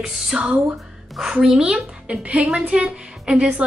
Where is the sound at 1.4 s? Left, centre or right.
Centre.